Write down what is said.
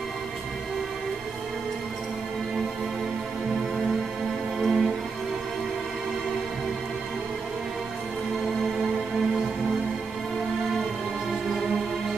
(no speech)